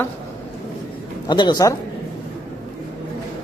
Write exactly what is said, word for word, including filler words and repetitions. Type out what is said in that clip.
అంతే కదా సార్?